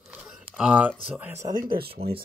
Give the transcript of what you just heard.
So I think there's 20.